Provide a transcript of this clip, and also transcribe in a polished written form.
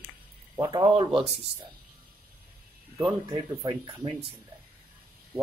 What all works is done. Don't try to find comments in that.